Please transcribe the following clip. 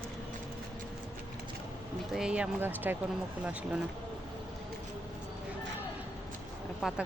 কিন্তু এই আম গাছটায় কোনো মুকুল আসলো না। আর পাতা।